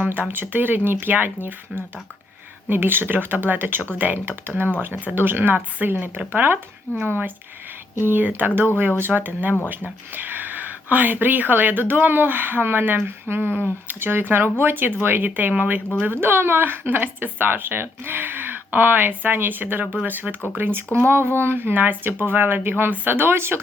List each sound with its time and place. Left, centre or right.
0.1 s speech: right
16.2 s speech: right
20.6 s speech: right